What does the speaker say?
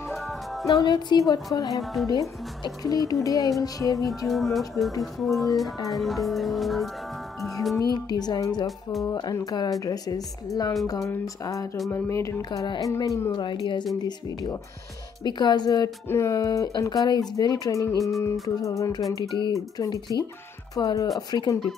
Now let's see what for I have today. Actually today I will share with you most beautiful and unique designs of Ankara dresses, long gowns or mermaid Ankara, and many more ideas in this video, because Ankara is very trending in 2023 for African people.